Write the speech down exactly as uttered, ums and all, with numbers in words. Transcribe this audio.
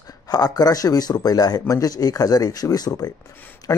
हा अकराशे वीस रुपयाला आहे, म्हणजेच एक हजार एकशे वीस रुपये. आणि.